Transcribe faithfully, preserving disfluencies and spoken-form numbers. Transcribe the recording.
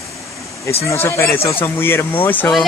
Es un oso perezoso muy hermoso.